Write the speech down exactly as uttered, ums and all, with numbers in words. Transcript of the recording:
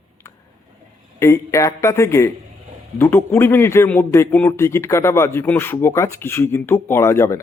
এই একটা থেকে দুটো কুড়ি মিনিটের মধ্যে কোনো টিকিট কাটা বা যে কোনো শুভ কাজ কিছুই কিন্তু করা যাবে না।